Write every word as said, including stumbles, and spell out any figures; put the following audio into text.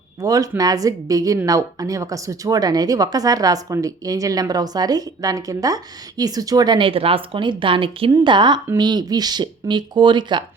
World magic begin now అనే ఒక switch word అనేది ఒక్కసారి రాసుకోండి. ఏంజల్ నెంబర్ ఒకసారి, దాని కింద ఈ స్విచ్ వర్డ్ అనేది రాసుకొని దాని కింద మీ విష్, మీ కోరిక.